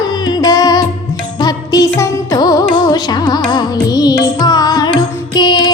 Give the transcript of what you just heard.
ಭಕ್ತಿ ಸಂತೋಷ ಈ ಹಾಡು.